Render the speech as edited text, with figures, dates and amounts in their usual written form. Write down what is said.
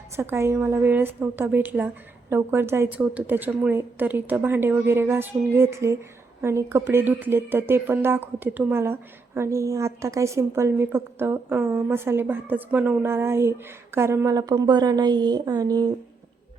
सकाळी मला वेळच नव्हता भेटला, लवकर जायचं होतं त्याच्यामुळे. तर इथं भांडे वगैरे घासून घेतले आणि कपडे धुतले, तर ते पण दाखवते तुम्हाला. आणि आत्ता काय सिम्पल मी फक्त मसाले भातच बनवणार आहे, कारण मला पण बरं नाही आहे आणि.